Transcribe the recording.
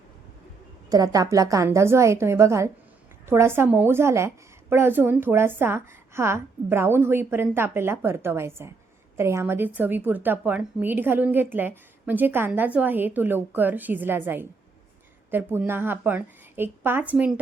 तर आता आपला कांदा जो आहे तुम्ही बघाल थोडासा मऊ झाला आहे, पण अजून थोडासा हा ब्राऊन होईपर्यंत आपल्याला परतवायचा आहे. तर ह्यामध्ये चवीपुरतं आपण मीठ घालून घेतलं आहे, म्हणजे कांदा जो आहे तो लवकर शिजला जाईल. तर पुन्हा हा आपण एक 5 मिनटं.